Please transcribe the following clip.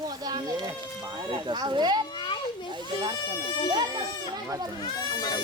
বাড়িতে।